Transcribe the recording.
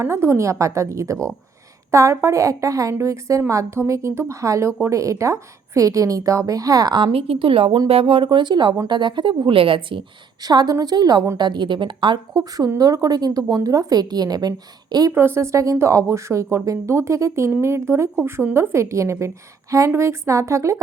ধনিয়া পাতা দিয়ে দেবো। তারপরে একটা হ্যান্ড উইক্সের মাধ্যমে কিন্তু ভালো করে এটা ফেটে নিতে হবে। হ্যাঁ, আমি কিন্তু লবণ ব্যবহার করেছি, লবণটা দেখাতে ভুলে গেছি। স্বাদ অনুযায়ী লবণটা দিয়ে দেবেন আর খুব সুন্দর করে কিন্তু বন্ধুরা ফেটিয়ে নেবেন। এই প্রসেসটা কিন্তু অবশ্যই করবেন। 2 থেকে 3 মিনিট ধরে খুব সুন্দর ফেটিয়ে নেবেন। হ্যান্ড উইক্স না থাকলে।